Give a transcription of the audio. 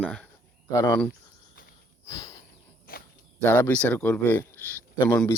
না, কারণ যারা বিচার করবে তেমন।